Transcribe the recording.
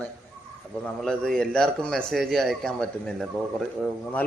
അപ്പോൾ നമ്മളത് എല്ലാവർക്കും മെസ്സേജ് അയക്കാൻ പറ്റുന്നില്ല. അപ്പോൾ കുറേ മൂന്നാല്.